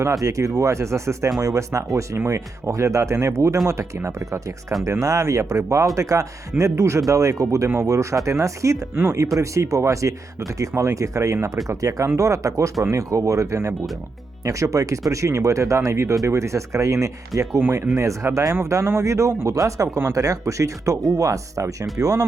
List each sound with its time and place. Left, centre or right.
0.0 s speech: right